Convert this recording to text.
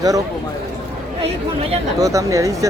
કરો તો તમને.